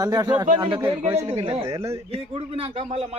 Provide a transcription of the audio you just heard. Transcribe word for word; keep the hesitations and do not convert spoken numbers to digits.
ఇది కుడిపినాక మళ్ళీ.